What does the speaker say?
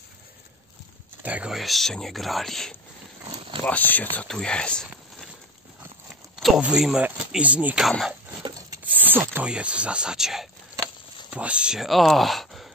Tego jeszcze nie grali. Patrzcie, co tu jest. To wyjmę i znikam. Co to jest w zasadzie? Patrzcie, o!